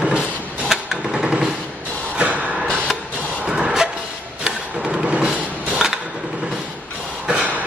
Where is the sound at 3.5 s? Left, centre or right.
Centre.